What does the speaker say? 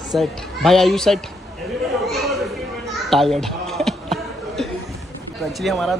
Set भाई, are you set? Tired. तो actually हमारा